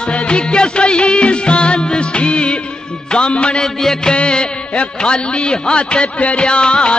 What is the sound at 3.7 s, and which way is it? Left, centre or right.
Music, centre.